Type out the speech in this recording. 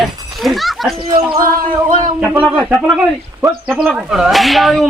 ಚಪ್ಪಲ್ ಹಾಕೋ, ಚಪ್ಪಲ್ ಹಾಕೋ, ಹೋಗ್ ಚಪ್ಪಲ್ ಹಾಕೋ. ಈಗ.